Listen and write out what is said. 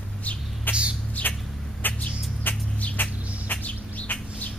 (no speech)